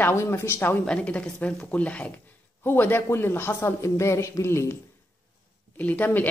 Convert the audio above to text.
تعويم مفيش تعويم، يبقى أنا كده كسبان في كل حاجة. هو ده كل اللي حصل امبارح بالليل اللي تم.